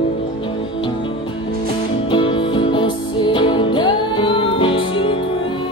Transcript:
I said, don't you cry.